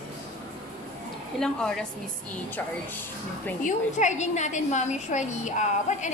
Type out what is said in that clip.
Ilang oras, Miss, i-charge yung 25? Yung charging natin, ma'am, usually 1 and